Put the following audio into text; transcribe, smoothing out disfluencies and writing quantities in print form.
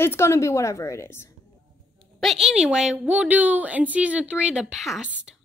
It's gonna be whatever it is. But anyway, we'll do in season 3 the past.